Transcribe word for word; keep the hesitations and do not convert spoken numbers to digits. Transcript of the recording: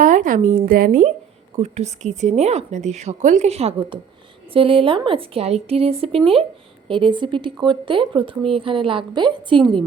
আর আমি ইন্দ্রাণী, কুট্টুস কিচেনে আপনাদের সকলকে স্বাগত। চলে এলাম আজকে আরেকটি রেসিপি নিয়ে। এই রেসিপিটি করতে প্রথমে এখানে লাগবে চিংড়ি।